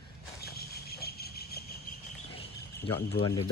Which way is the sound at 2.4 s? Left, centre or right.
Centre.